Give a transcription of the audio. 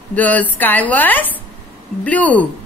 The sky was blue.